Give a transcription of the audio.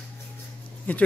Ito.